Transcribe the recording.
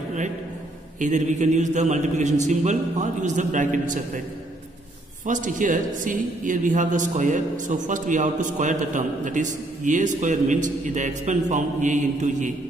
Right? Either we can use the multiplication symbol or use the bracket itself, right? First here, see, here we have the square. So first we have to square the term, that is a square means in the expand form a into a.